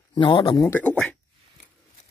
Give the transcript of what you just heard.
Nhỏ đầu ngón tay út này.